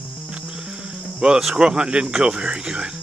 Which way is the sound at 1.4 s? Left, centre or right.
Centre.